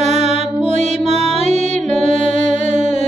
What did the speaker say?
Apoi mai.